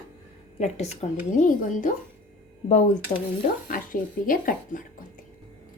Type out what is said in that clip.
ಲಟ್ಟಿಸ್ಕೊಂಡಿದ್ದೀನಿ. ಈಗೊಂದು ಬೌಲ್ ತೊಗೊಂಡು ಆ ಶೇಪಿಗೆ ಕಟ್ ಮಾಡ್ಕೊತೀನಿ.